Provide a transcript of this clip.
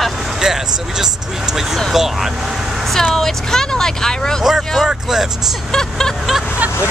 Yeah, so we just tweaked what you thought. So it's kind of like I wrote the joke. Forklift! Look